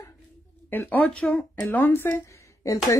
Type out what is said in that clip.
El 8, el 11, el 6.